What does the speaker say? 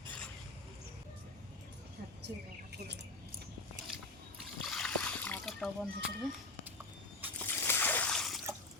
মোটরটাও বন্ধ করবে।